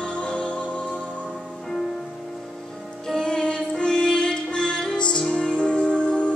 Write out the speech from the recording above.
If it matters to you.